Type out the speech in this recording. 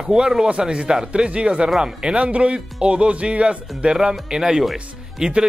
Jugarlo vas a necesitar 3 GB de RAM en Android o 2 GB de RAM en iOS y 3